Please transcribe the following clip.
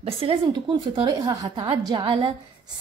بس لازم تكون في طريقها هتعدي على.